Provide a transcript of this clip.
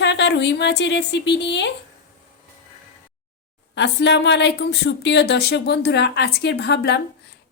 শাক আর রুই মাছের রেসিপি নিয়ে। আসসালামু আলাইকুম সুপ্রিয় দর্শক বন্ধুরা, আজকের ভাবলাম